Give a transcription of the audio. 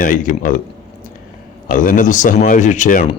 ആയിരിക്കും അത്. അത് തന്നെ ദുസ്സഹമായ ശിക്ഷയാണ്.